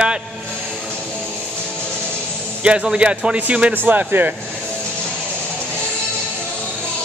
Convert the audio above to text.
You guys only got 22 minutes left here.